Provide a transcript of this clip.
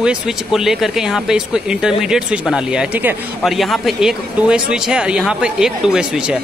वे switch को लेकर के यहाँ पे इसको इंटरमीडिएट स्विच बना लिया है, ठीक है। और यहाँ पे एक two way switch है और यहाँ पे एक two way switch है।